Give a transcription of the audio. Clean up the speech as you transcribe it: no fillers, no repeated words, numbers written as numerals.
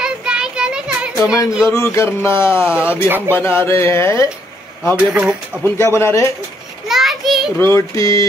Comment जरूर करना। अभी हम बना रहे हैं, अब ये तो अपन क्या बना रहे हैं? रोटी।